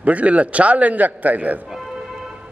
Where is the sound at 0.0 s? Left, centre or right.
Right.